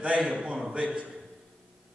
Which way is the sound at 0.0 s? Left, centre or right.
Right.